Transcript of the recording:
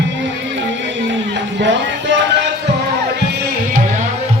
বন্দনা করি।